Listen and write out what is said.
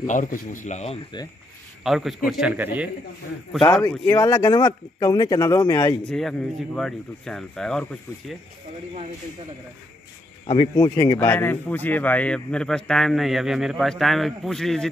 और कुछ पूछ लाओ हमसे, और कुछ क्वेश्चन करिए। कुछ और साहब ये वाला गनवा कौने चैनलों में आई? JF music world YouTube channel पर। और कुछ पूछिए। अभी पूछेंगे बाद में। नहीं पूछिए भाई, अब मेरे पास टाइम नहीं है, अभी मेरे पास टाइम है, पूछ लीजिए।